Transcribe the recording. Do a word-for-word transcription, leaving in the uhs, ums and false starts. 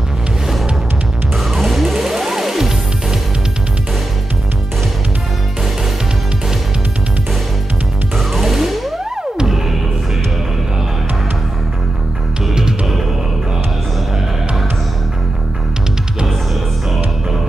Do you feel alive? Do you know what lies ahead? This is for the